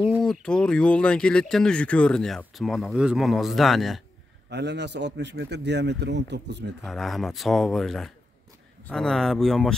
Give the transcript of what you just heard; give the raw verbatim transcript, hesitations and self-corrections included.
U to'g'ri yo'ldan kelayotganda уже ko'rinyapti. Mana o'zi mana здание. Aylanasi oltmish metr, diametri o'n to'qqiz metr. Rahmat, sog' bo'linglar. Ana bu yonbosh.